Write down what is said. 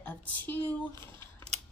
Of two.